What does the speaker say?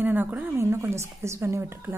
வேணும்னா கூட நம்ம இன்னும் கொஞ்சம் ஸ்குவீஸ் பண்ணி விட்டுருக்கலாம்.